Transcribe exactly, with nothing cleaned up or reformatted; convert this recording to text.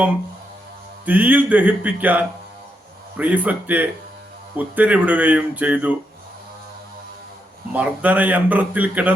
തീയിൽ ദഹിപ്പിക്കാൻ പ്രീഫെക്റ്റ് ഉത്തരവിടുകയും ചെയ്തു. മർദ്ദനയന്ത്രത്തിൽ കിട.